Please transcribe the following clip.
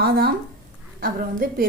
பாதாம், அப்புறம் வந்து.